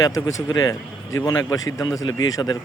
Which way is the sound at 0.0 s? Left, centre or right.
Left.